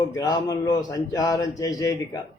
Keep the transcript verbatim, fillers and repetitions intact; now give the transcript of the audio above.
గ్రామంలో సంచారం చేసేది కాదు.